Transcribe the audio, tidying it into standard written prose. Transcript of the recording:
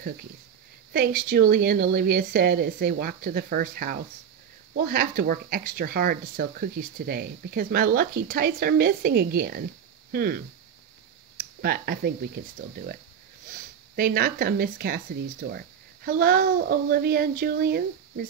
Cookies. Thanks, Julian, Olivia said as they walked to the first house. We'll have to work extra hard to sell cookies today because my lucky tights are missing again. But I think we can still do it. They knocked on Miss Cassidy's door. Hello, Olivia and Julian. Miss